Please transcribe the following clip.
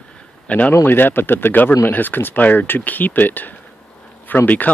And not only that, but that the government has conspired to keep it from becoming.